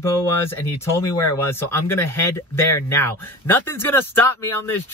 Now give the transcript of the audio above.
Was, and he told me where it was, so I'm gonna head there now. Nothing's gonna stop me on this.